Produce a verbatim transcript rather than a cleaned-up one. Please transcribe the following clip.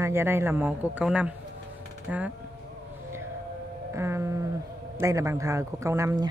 À, và đây là mộ của cậu Năm. Đó. À, đây là bàn thờ của cậu Năm nha.